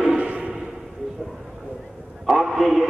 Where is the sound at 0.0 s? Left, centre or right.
Right.